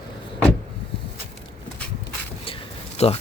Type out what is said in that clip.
Так.